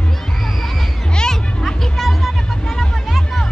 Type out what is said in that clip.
¡Ey! Aquí está donde comprar los boletos.